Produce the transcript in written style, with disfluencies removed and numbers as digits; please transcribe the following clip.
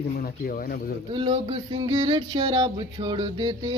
मना किया हुआ है ना बुजुर्ग। तो लोग सिगरेट शराब छोड़ देते।